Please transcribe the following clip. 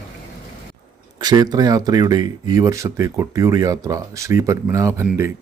ക്ഷേത്രയാത്രയുടെ ഈ വർഷത്തെ കൊട്ടിയൂർ യാത്ര ശ്രീ പത്മനാഭന്റെ